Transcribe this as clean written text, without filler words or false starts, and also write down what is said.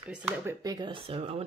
It's a little bit bigger, so I want